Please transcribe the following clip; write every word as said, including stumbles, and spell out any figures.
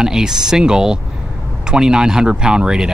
A single twenty-nine hundred pound rated.